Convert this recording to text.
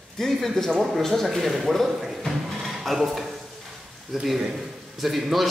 Tiene diferente sabor, pero ¿sabes a qué me recuerda? Al vodka. Es decir, no es